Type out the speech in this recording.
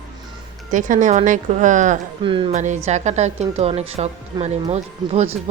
এখানে অনেক মানে জায়গাটা কিন্তু অনেক শক্ত, মানে।